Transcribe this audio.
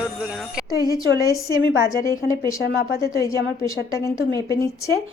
তো এই যে চলে এসেছি আমি বাজারে এখানে প্রেশার মাপাতে। তো এই যে আমার প্রেশারটা কিন্তু মেপে নিচ্ছে।